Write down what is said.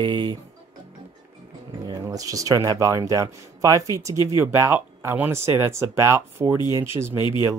Yeah, let's just turn that volume down. 5 feet to give you about, I want to say that's about 40 inches, maybe a